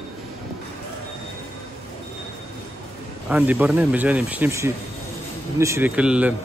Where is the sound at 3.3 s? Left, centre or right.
Centre.